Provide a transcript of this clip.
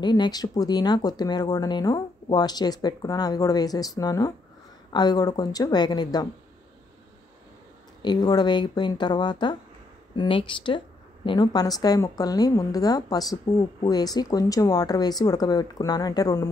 Next పుదీనా, కొత్తిమీర కూడా నేను వాష్ చేసి పెట్టుకున్నాను, అవి కూడా వేసేస్తున్నాను. అవి కూడా కొంచెం వేగనిద్దాం. ఇవి కూడా వేగిపోయిన తర్వాత నెక్స్ట్ నేను పనసకాయ ముక్కల్ని ముందుగా పసుపు, ఉప్పు వేసి కొంచెం వాటర్ వేసి ఉడకబెట్టుకున్నాను. అంటే 2-3